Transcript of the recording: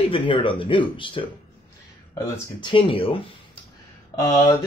I even hear it on the news, too. All right, let's continue.